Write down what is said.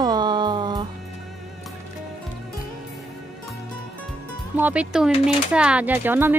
Mua bị tụ mẹ mẹ sao giờ cho nó.